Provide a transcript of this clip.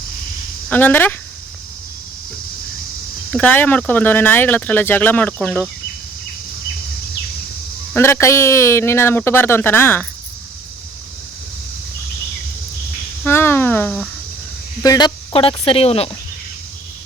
ಹಂಗಂದ್ರೆ ಗಾಯ ಮಾಡ್ಕೊಬಂದವನೆ ನಾಯಿಗಳ ಹತ್ರ ಎಲ್ಲ ಜಗಳ ಮಾಡಿಕೊಂಡು. ಅಂದರೆ ಕೈ ನಿನ್ನ ಮುಟ್ಟಬಾರ್ದು ಅಂತನಾ? ಹಾಂ, ಬಿಲ್ಡಪ್ ಕೊಡಕ್ಕೆ ಸರಿ ಅವನು.